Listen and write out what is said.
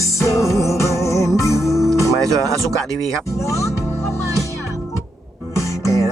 มาช่วยอสุกะทีวีครับ ทำไมอ่ะ And